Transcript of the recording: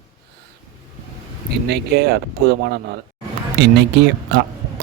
இன்றைக்கே அற்புதமான நாள். இன்றைக்கி.